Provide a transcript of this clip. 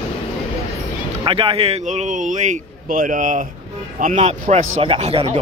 I got here a little late, but I'm not pressed, so I gotta go.